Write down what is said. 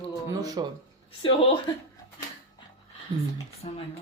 Ну що? Всього. Саме.